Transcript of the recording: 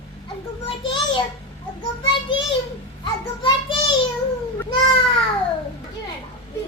No.